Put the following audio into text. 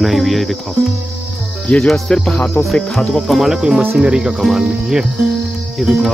बनाई हुई है। देखो आप, ये जो है सिर्फ हाथों का कमाल है, कोई मशीनरी का कमाल नहीं है। ये देखो।